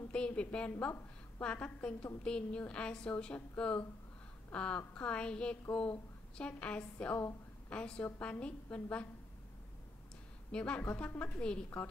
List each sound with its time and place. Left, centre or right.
0.1 s a woman's voice: centre
10.5 s a woman's voice: centre
11.0 s a woman's voice: left